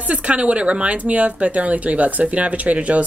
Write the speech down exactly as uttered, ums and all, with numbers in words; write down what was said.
This is kind of what it reminds me of, but they're only three bucks. So if you don't have a Trader Joe's,